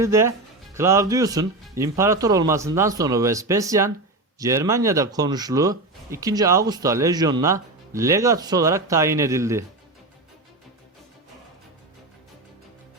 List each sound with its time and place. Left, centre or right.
0.0 s speech: centre